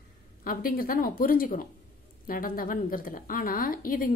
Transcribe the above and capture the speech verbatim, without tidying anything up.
அப்படிங்கிறத நம்ம புரிஞ்சுக்கிறோம் நடந்தவன்கிறதுல. ஆனா இது.